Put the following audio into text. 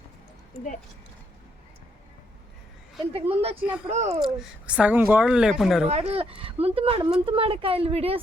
ఇదే ఇంతకు ముందు వచ్చినప్పుడు సగం గోడలు లేపున్నారు. గోడలు ముంతమాడకాయలు వీడియోస్.